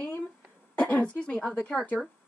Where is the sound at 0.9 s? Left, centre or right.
Left.